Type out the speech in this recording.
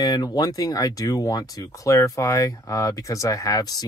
And one thing I do want to clarify, because I have seen